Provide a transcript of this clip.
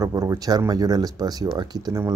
Aprovechar mayor el espacio. Aquí tenemos.